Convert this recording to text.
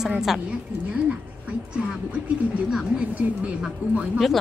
Xanh sạch. Thì nhớ là phải chà một ít cái kem dưỡng ẩm lên trên bề mặt của mỗi móng. Rất là.